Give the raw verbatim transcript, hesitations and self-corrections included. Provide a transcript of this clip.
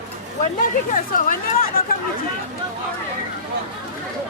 Wanne kike so? Wanne za a ɗaukar miki?